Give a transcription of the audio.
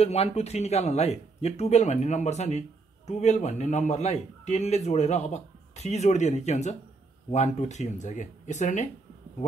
1 2 3 निकाल्नलाई यो 12 भन्ने नम्बर छ नि, 12 भन्ने नम्बरलाई 10ले जोडेर अब 3 जोडिदियो भने के हुन्छ? 1 2 3 हुन्छ के। यसरी नै।